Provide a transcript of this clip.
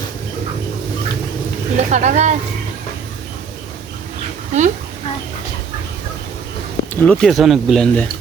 কাটা যায়। লতি আছে অনেকগুলো এনে।